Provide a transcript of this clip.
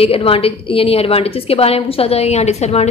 एक एडवांटेज यानी एडवांटेजेस के बारे में पूछा जाए या डिसएडवांटेज।